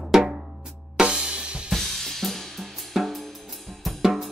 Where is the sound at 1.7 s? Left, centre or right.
Centre.